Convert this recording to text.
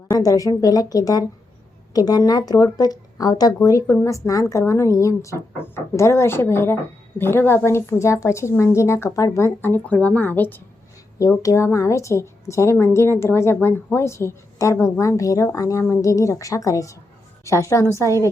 દર્શન પહેલા કેદારનાથ રોડ પર આવતા ગૌરીકુંડમાં સ્નાન કરવાનો નિયમ છે. દર વર્ષે ભૈરવ બાબાની પૂજા પછી જ મંદિરના કપાટ બંધ અને ખોલવામાં આવે છે. એવું કહેવામાં આવે છે, જ્યારે મંદિરના દરવાજા બંધ હોય છે ત્યારે ભગવાન ભૈરવ અને આ મંદિરની રક્ષા કરે છે. શાસ્ત્ર અનુસાર એ.